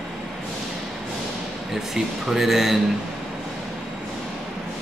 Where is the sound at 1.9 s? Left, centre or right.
Centre.